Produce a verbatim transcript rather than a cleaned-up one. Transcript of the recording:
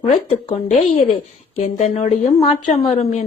உழைத்துக் கொண்டே இரு. எந்த நொடியும் மாற்றம் வரும்.